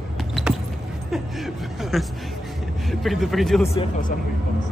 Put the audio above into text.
Предупредил всех, а сам уебался.